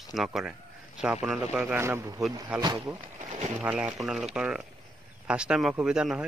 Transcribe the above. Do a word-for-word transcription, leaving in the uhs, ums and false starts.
নকৰে। চ' আপোনালোকৰ কাৰণে বহুত ভাল হ'ব। নহ'লে আপোনালোকৰ ফাৰ্ষ্ট টাইম অসুবিধা নহয়।